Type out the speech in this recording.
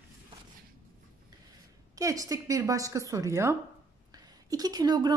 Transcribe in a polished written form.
Geçtik bir başka soruya. 2 kilogram.